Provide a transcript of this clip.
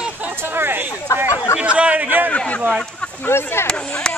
All right. You can try it again if you'd like. Who's next?